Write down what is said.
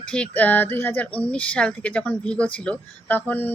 ঠিক 2019 সাল থেকে যখন ভিগো ছিল তখন।